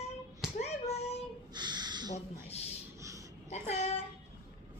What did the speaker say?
Bye bye. বদমাইশ। Tata.